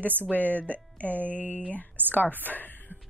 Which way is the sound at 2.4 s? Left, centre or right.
Left.